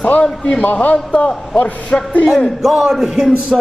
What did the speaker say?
स्थान की महानता और शक्ति है। And God Himself.